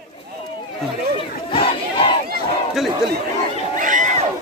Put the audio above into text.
Jali, jali.